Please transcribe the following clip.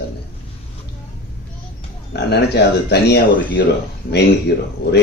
நான் நினச்சேன் அது தனியாக ஒரு hero, main hero, ஒரே.